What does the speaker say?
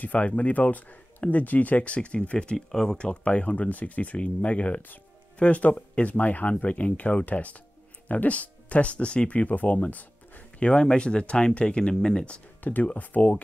65 millivolts and the GTX 1650 overclocked by 163 MHz. First up is my HandBrakeEncode test. Now this tests the CPU performance. Here I measure the time taken in minutes to do a 4